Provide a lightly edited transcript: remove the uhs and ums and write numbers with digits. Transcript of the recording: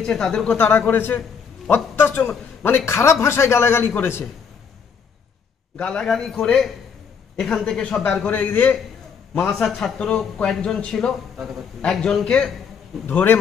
তাদেরকেও তাড়া করেছে, অত্যন্ত মানে খারাপ ভাষায় গালাগালি করেছে। গালাগালি করে এখান থেকে সব বের করে দিয়ে মাদ্রাসার ছাত্র কয়েকজন ছিল, একজনকে ধরে।